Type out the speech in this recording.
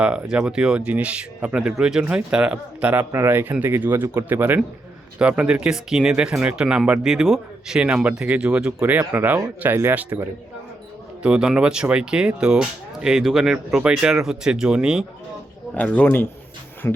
যাবতীয় জিনিস আপনাদের প্রয়োজন হয়, তারা তারা আপনারা এখান থেকে যোগাযোগ করতে পারেন। তো আপনাদেরকে স্ক্রিনে দেখানো একটা নাম্বার দিয়ে দিব, সেই নাম্বার থেকে যোগাযোগ করে আপনারাও চাইলে আসতে পারেন। তো ধন্যবাদ সবাইকে। তো এই দোকানের প্রোপাইটার হচ্ছে জনি আর রনি।